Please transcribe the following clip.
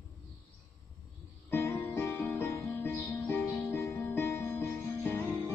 (no speech)